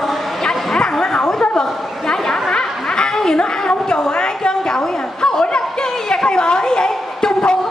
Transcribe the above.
Dạ. Thằng nó hỏi tới bực. Dạ dạ má. Ăn gì nó ăn không chừa ai trơn trọi à. Hỏi làm chi vậy? Thì bởi vậy Trung thu.